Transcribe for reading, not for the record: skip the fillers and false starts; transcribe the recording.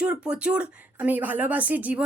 প্রচুর আমি ভালোবাসি জীবন।